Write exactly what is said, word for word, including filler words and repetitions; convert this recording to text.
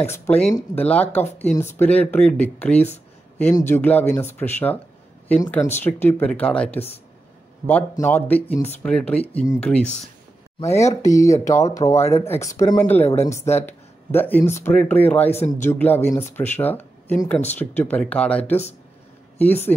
Explain the lack of inspiratory decrease in jugular venous pressure in constrictive pericarditis, but not the inspiratory increase. Meyer T et al. Provided experimental evidence that the inspiratory rise in jugular venous pressure in constrictive pericarditis is